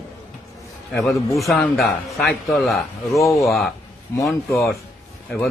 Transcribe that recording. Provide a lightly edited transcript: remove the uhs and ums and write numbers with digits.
এরপর বুসান্দা, সাইতলা, রোয়া, মন্টস, এরপর।